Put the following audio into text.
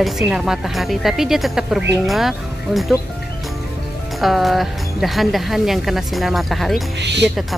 Dari sinar matahari, tapi dia tetap berbunga untuk dahan-dahan yang kena sinar matahari, dia tetap.